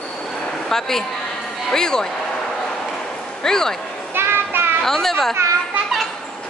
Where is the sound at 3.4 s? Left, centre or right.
Centre.